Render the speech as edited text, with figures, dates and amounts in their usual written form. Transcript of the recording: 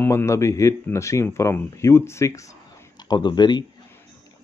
Nabi hit Naseem for a huge six of the very.